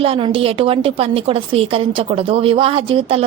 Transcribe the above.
నుండి ఎటువంటి పని కూడా స్వీకరించకూడదు. వివాహ జీవితంలో.